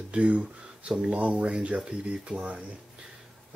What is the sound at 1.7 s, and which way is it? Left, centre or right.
Speech, right.